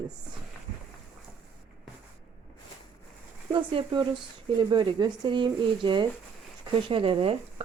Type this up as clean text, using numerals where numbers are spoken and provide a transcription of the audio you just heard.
Nasıl yapıyoruz? Yine böyle göstereyim. İyice köşelere.